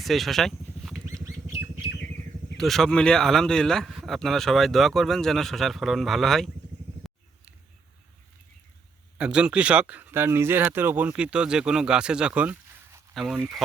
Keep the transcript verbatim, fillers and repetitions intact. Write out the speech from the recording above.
সেই শশায়। তো সব মিলিয়ে আলহামদুলিল্লাহ, আপনারা সবাই দোয়া করবেন যেন শশার ফলন ভালো হয়। একজন কৃষক তার নিজের হাতে রোপণকৃত যে কোনো গাছে যখন এমন।